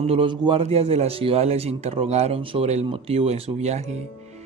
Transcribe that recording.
Cuando los guardias de la ciudad les interrogaron sobre el motivo de su viaje,